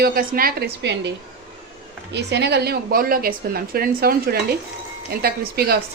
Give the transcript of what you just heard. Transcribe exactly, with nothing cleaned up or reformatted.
ఇది ఒక snack recipe అండి. ఈ శనగల్ని ఒక బౌల్లోకి వేసుకుందాం. చూడండి, సౌండ్ చూడండి ఎంత క్రిస్పీగా వస్తుంది.